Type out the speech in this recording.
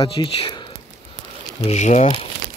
Że